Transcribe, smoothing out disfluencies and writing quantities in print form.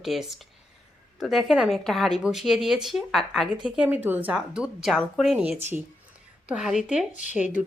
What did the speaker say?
Test. তো দেখেন আমি একটা হাঁড়ি বসিয়ে দিয়েছি, আর আগে থেকে আমি দুধ জাল করে নিয়েছি। তো হাঁড়িতে সেই দুধ।